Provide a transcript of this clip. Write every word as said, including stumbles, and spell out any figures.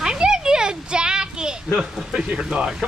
I'm gonna get a jacket. No, you're not. Come